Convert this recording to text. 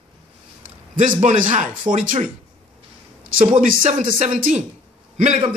This bun is high, 43. Supposed to be 7 to 17 milligram.